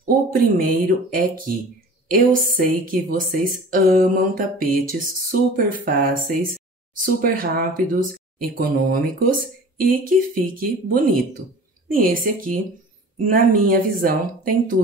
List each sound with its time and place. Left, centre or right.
0.0 s speech: right
13.7 s speech: right